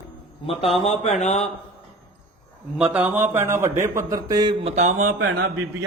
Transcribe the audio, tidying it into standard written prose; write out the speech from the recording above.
ماتاواں بھیناں، ماتاواں بھیناں وڈے پدھر تے ماتاواں بھیناں بیبیاں۔